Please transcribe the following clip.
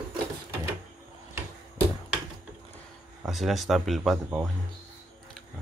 Ya. Hasilnya stabil banget di bawahnya.